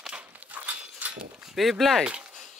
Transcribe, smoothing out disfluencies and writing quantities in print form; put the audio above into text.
Ben je blij?